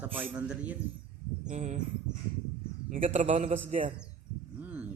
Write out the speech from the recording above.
500 yan. Nagkatrabaho na ba si JR?